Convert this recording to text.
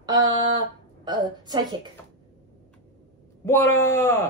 Psychic. Water!